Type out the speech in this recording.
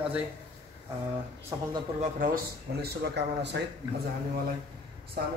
अझै सफलतापूर्वक रहोस् भन्ने शुभकामना सहित आज हामी उहाँलाई सानो।